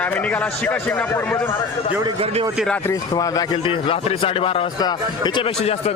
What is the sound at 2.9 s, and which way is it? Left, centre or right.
A man's voice, centre.